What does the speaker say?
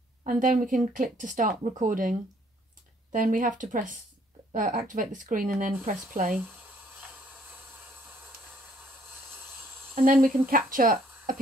And then we can click to start recording. Then we have to press activate the screen and then press play. And then we can capture a